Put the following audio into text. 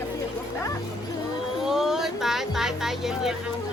โอ้ยตายตายตายเย็นเย็น